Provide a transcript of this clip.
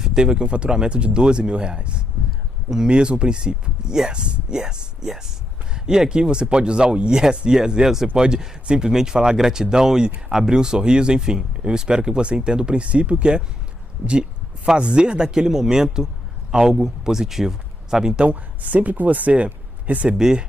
Teve aqui um faturamento de 12 mil reais. O mesmo princípio. Yes, yes, yes. E aqui você pode usar o yes, yes, yes, você pode simplesmente falar gratidão e abrir um sorriso, enfim. Eu espero que você entenda o princípio, que é de fazer daquele momento algo positivo, sabe? Então, sempre que você receber